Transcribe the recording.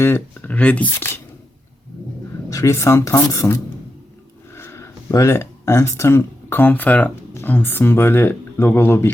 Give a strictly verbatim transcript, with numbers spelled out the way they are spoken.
Redick, Tristan Thompson, böyle Eastern Conference'ın böyle logolu bir.